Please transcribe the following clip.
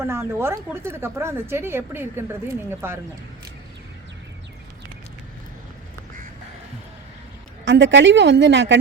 நான் அந்த உரம் கொடுத்ததுக்கப்புறம் அந்த செடி எப்படி இருக்குன்றதையும் நீங்கள் பாருங்கள். அந்த கழிவை வந்து நான்.